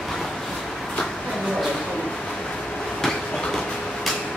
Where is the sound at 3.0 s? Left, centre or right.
Centre.